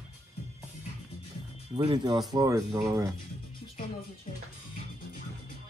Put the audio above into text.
Вылетело слово из головы. Что оно означает?